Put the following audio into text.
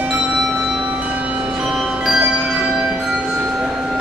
(no speech)